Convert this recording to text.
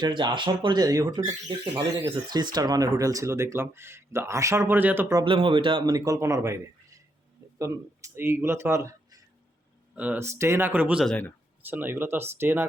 যে আসার পরে যে এই হোটেলটা দেখতে ভালোই লেগেছে, 3 স্টার মানের হোটেল ছিল দেখলাম, কিন্তু আসার পরে যে এত প্রবলেম হবে এটা মানে কল্পনার বাইরে। কারণ এইগুলো তো আর স্টে না করে বোঝা যায় না, বুঝছেন না? এগুলো তো আর স্টে না।